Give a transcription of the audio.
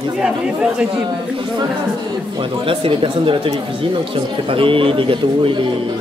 Ouais, donc là, c'est les personnes de l'atelier cuisine donc, qui ont préparé les gâteaux et les.